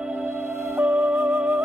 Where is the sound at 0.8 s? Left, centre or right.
Right.